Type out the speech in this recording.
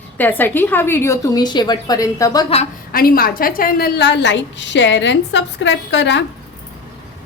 त्यासाठी हा व्हिडिओ तुम्ही शेवटपर्यंत बघा आणि माझ्या चॅनलला like, share and subscribe करा.